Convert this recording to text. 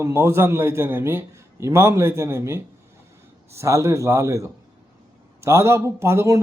మౌజన్లు అయితేనేమి, ఇమాంలు అయితేనేమి శాలరీ రాలేదు. దాదాపు 11.